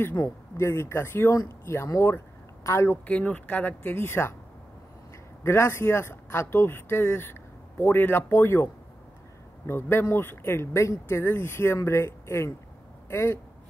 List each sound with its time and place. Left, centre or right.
0.2 s speech: left
2.0 s a sound: left
2.9 s speech: left
5.4 s speech: left
9.7 s speech: left